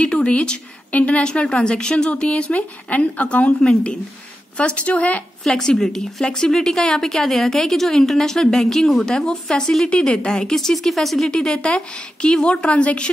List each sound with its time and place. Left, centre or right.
0.0 s a woman's voice: left
5.4 s a woman's voice: centre